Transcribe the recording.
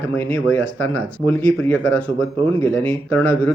महिने वय असतानाच मुलगी प्रियकरासोबत पळून गेल्याने तरुणाविरुद्ध.